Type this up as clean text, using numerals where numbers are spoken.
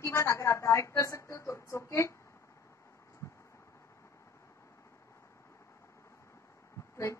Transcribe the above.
अगर आप डायरेक्ट कर सकते हो तो it's okay.